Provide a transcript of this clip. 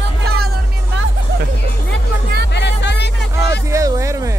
No va a dormir más. No es por nada, pero solo Ah, sí, duerme.